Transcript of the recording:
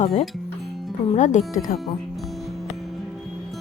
হবে, তোমরা দেখতে থাকো।